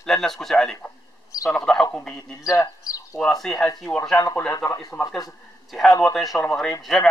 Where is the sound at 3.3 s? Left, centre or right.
Centre.